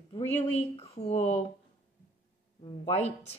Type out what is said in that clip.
Really cool white.